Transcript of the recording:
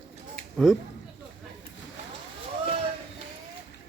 ปึ๊บ